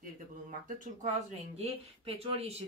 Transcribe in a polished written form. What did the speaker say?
De bulunmakta. Turkuaz rengi, petrol yeşili.